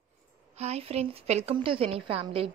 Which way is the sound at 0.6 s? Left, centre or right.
Right.